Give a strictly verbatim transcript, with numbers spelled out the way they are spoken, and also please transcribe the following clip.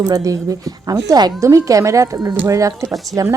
তোমরা দেখবে। আমি তো একদমই ক্যামেরা ধরে রাখতে পারছিলাম না।